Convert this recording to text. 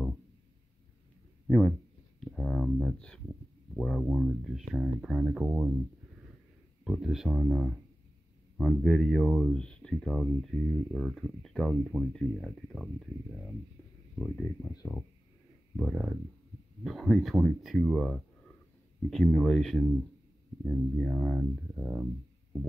Anyway, that's what I wanted to just try and chronicle and put this on video is 2002 or 2022, yeah, 2002, yeah, I'm really date myself, but 2022 accumulation and beyond.